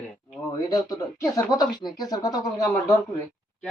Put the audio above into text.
ও, এটাও তো কেসের কথা কইস না, কেসের কথা কইলে আমার ডর করে।